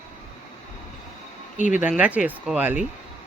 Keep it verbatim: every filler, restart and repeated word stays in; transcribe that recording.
ఈ విధంగా చేసుకోవాలి.